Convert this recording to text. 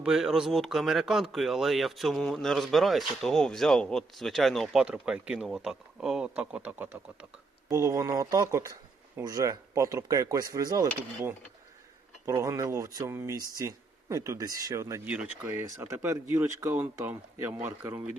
Би розводку американкою, але я в цьому не розбираюся, того взяв от звичайного патрубка і кинув отак. Отак, отак, отак, отак. Було воно отак от, уже патрубка якось врізали тут, бо прогнило в цьому місці. Ну і тут десь ще одна дірочка є. А тепер дірочка вон там. Я маркером.